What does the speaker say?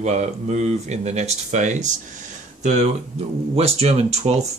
move in the next phase. The West German 12th